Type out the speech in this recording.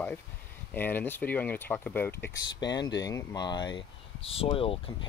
And in this video I'm going to talk about expanding my soil